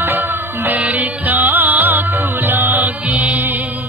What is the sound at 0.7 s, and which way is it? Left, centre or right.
Music, right.